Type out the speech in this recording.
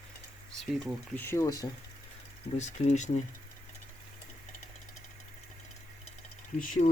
Світло включилося без клішні. Включилося.